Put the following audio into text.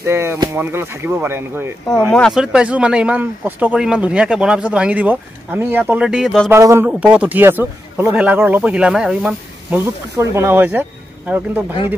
মন গ'লে থাকিব পাৰে এনেকৈ। মই আচৰিত পাইছোঁ, মানে ইমান কষ্ট কৰি ইমান ধুনীয়াকৈ বনোৱাৰ পিছত ভাঙি দিব। আমি ইয়াত অলৰেডি 10-12জন ওপৰত উঠি আছোঁ, হ'লেও ভেলাঘৰ অলপো হিলা নাই আৰু ইমান মজবুত কৰি বনোৱা হৈছে আৰু কিন্তু ভাঙি দিব।